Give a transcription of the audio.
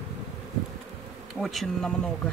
Очень намного.